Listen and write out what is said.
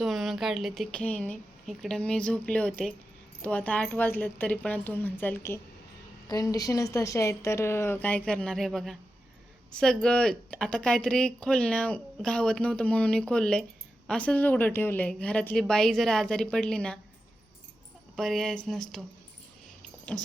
सोडून काढले ते खेळणी. इकडं मी झोपले होते. तो आता 8 वाजले तरी पण तुम्ही म्हणसाल की कंडिशनच तशी आहे तर काय करणार. हे बघा सगळं आता काहीतरी खोलण्या घावत नव्हतं म्हणूनही खोललं आहे, असंच उघडं ठेवलं आहे. घरातली बाई जर आजारी पडली ना पर्यायच नसतो.